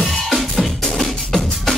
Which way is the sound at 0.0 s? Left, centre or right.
Centre.